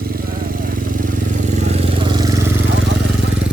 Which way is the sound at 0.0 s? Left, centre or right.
Right.